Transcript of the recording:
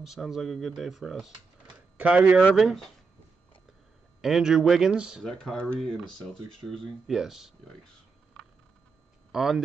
Sounds like a good day for us. Kyrie Irving. Andrew Wiggins. Is that Kyrie in the Celtics jersey? Yes. Yikes.